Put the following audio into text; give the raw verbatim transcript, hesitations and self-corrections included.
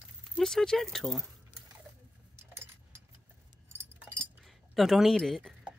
You're so gentle. No, don't eat it.